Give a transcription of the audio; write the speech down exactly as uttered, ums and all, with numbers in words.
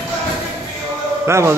Vamos.